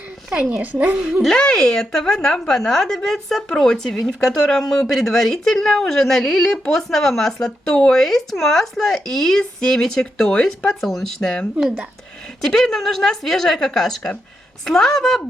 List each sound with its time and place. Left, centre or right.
0.3 s a woman's voice: centre
0.6 s a woman's voice: right
1.2 s a woman's voice: centre
12.5 s a woman's voice: centre